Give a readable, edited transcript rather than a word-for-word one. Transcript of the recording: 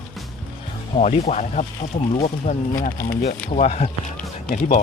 ห่อดีกว่านะครับ เพราะผมรู้ว่าเพื่อนๆไม่น่าทำมันเยอะ เพราะว่า อย่างที่บอก